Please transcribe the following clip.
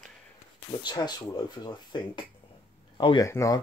My tassel loafers, I think. Oh yeah, no,